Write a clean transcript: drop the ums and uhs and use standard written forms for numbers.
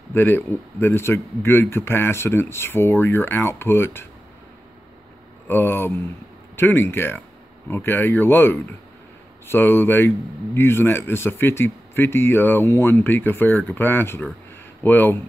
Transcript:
that it's a good capacitance for your output tuning cap, okay, your load. So they using that, it's a 51 picofarad capacitor. Well,